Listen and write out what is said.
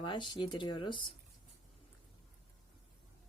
Yavaş yediriyoruz.